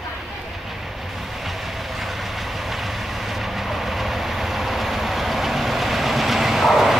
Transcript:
(no speech)